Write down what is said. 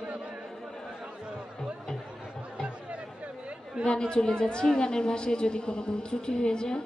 গানে চলে যাচ্ছি। গানের ভাষায় যদি কোনো ভুল ত্রুটি হয়ে যায়।